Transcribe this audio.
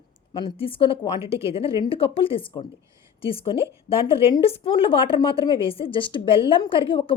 మనం తీసుకున్న క్వాంటిటీకి ఏదైనా 2 కప్పులు తీసుకోండి. తీసుకొని దాంట్లో 2 స్పూన్ల వాటర్ మాత్రమే వేసి జస్ట్ బెల్లం కరిగి ఒక